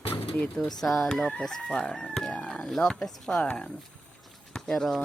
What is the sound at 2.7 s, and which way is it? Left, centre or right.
Chicken, centre.